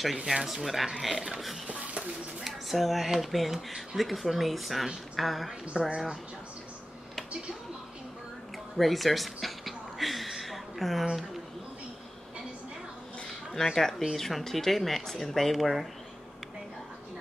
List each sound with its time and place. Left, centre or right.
0.3 s a woman's voice: centre
5.7 s speech: right
8.7 s a sound: centre
13.7 s a woman's voice: centre